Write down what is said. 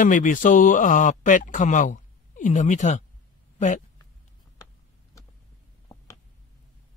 Maybe so bad come out in the meter. Bad.